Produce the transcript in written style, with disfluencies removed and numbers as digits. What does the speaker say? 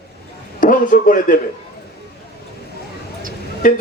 ধ্বংস করে দেবে। কিন্তু।